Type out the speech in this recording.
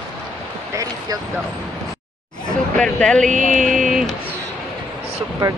Delicioso. Super deli. Super.